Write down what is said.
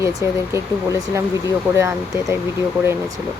দিয়েছে। ওদেরকে একটু বলেছিলাম ভিডিও করে আনতে, তাই ভিডিও করে এনেছিল।